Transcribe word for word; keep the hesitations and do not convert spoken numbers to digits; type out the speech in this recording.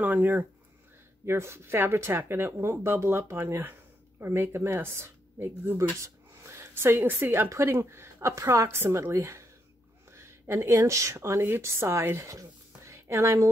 On your your Fabri-Tac, and it won't bubble up on you or make a mess, make goobers. So you can see I'm putting approximately an inch on each side, and I'm